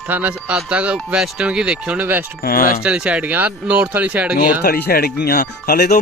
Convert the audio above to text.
थाना आज तक वेस्टर्न की देखी उन्हें, वेस्ट वाली साइड की, नॉर्थ वाली साइड की। नॉर्थ वाली साइड की। हाले तो।